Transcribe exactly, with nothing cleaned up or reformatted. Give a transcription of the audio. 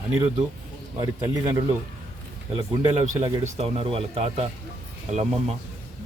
అనిరుద్ధు వారి తల్లిదండ్రులు వాళ్ళ గుండె లవిసేలాగా ఏడుస్తూ ఉన్నారు. వాళ్ళ తాత, వాళ్ళ అమ్మమ్మ.